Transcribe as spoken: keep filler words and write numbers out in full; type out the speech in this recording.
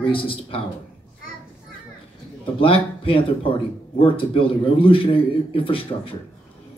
Racist power. The Black Panther Party worked to build a revolutionary infrastructure.